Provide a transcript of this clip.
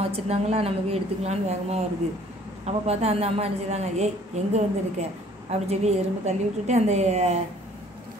வச்சுருந்தாங்களா, நம்ம போய் எடுத்துக்கலான்னு வேகமாக வருது. அப்போ பார்த்தா அந்த அம்மா என்ன செய்தாங்க, ஏய் எங்கே வந்து இருக்க அப்படின்னு சொல்லி எறும்பு தள்ளி விட்டுட்டு அந்த.